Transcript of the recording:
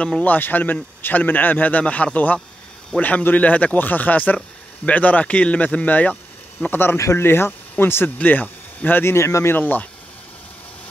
الله شحال من عام هذا ما حرثوها، والحمد لله هذاك واخا خاسر بعدا راه كاين الماء ثمايا نقدر نحل ليها ونسد ليها، هذه نعمه من الله.